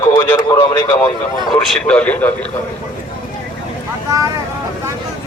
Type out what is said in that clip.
Khubanjan Paramanik এবং খুরশিদ দাকে।